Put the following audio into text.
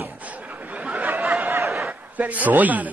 所以。